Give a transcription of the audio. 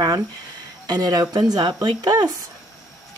And it opens up like this.